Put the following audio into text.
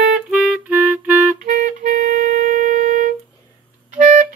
(no speech)